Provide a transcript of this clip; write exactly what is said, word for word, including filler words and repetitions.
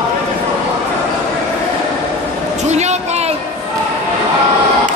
Czujnie opal!